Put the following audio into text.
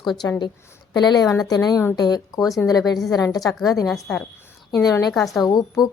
చేసుకోవచ్చండి. పిల్లలు ఏమన్నా తినని ఉంటే కోసి ఇందులో పెట్టేసారంటే చక్కగా తినేస్తారు. ఇందులోనే కాస్త ఉప్పు.